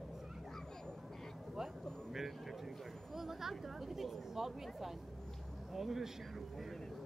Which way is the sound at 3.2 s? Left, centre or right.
Centre.